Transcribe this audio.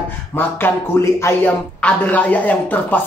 Makan kulit ayam, ada rakyat yang terpaksa.